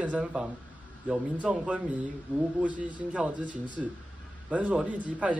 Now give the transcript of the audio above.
健身房有民众昏迷、无呼吸、心跳之情事，本所立即派。